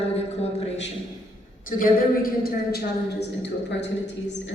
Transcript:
And cooperation. Together we can turn challenges into opportunities.